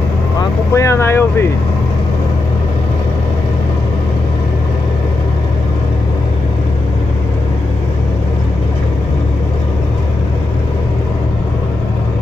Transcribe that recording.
Vamos acompanhando aí o vídeo.